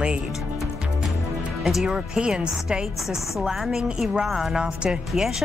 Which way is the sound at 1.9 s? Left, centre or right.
Centre.